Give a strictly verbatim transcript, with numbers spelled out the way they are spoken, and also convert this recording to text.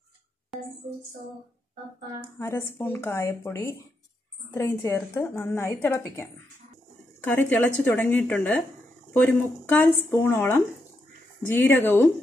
അര സ്പൂൺ കായപ്പൊടി, ഇത്രയും ചേർത്ത് നന്നായി തിളപ്പിക്കാം. കറി തിളച്ചു തുടങ്ങിയിട്ടുണ്ട്. അപ്പോൾ ഒരു മുക്കാൽ സ്പൂണോളം ജീരകവും.